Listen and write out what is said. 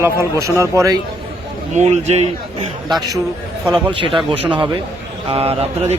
ফলাফল ঘোষণার পরেই মূল যেই ডাকসুর ফলাফল সেটা ঘোষণা হবে। আর আপনারা।